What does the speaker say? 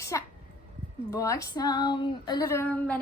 Bu akşam ölürüm ben.